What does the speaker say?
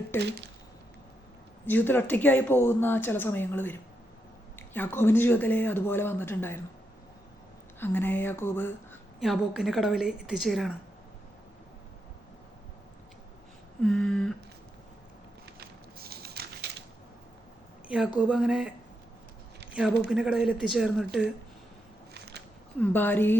വിട്ട് ജീവിതത്തിൽ ഒറ്റയ്ക്കായി പോകുന്ന ചില സമയങ്ങൾ വരും. യാക്കോബിന്റെ ജീവിതത്തിൽ അതുപോലെ വന്നിട്ടുണ്ടായിരുന്നു. അങ്ങനെ യാക്കോബ് യാബോക്കിന്റെ കടവിൽ എത്തിച്ചേരാണ്. യാക്കോബ് അങ്ങനെ യാബോക്കിന്റെ കടവിൽ എത്തിച്ചേർന്നിട്ട് ഭാര്യ.